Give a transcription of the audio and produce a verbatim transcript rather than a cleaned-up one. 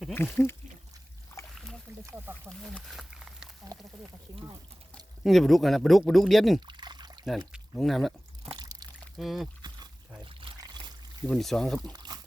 มันไปสอบปากคนเลยนะ ไปกระเดียปลาชิงหน่อย นี่ปลาดุกนะปลาดุกปลาดุกเดียดนึง นั่นลงน้ำแล้ว อืม ที่บนที่สองครับ